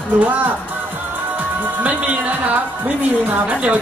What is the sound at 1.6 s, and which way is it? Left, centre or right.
Speech, right.